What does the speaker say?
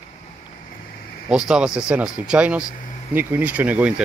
Остава се сѐ на случајност, никој ништо не го интересира.